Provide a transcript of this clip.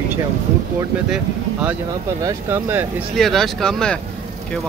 पीछे हम food court में थे। आज यहाँ पर रश कम है, इसलिए रश कम है कि।